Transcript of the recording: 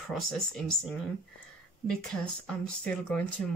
Process in singing, because I'm still going to.